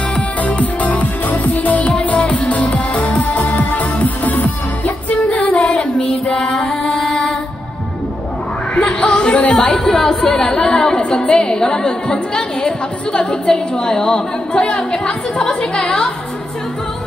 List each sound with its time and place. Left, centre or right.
0.4 s music: left
1.9 s music: left
5.6 s child singing: centre
6.3 s music: centre
8.7 s music: centre
9.4 s chatter: left
9.8 s a woman's voice: centre